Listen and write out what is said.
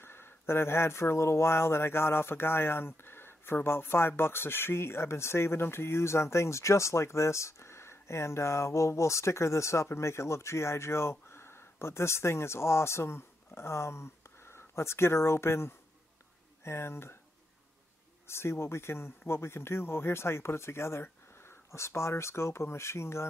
that I've had for a little while that I got off a guy on for about $5 a sheet. I've been saving them to use on things just like this, and we'll sticker this up and make it look G.I. Joe. But this thing is awesome. Let's get her open and see what we can do. Oh, here's how you put it together: a spotter scope, a machine gun.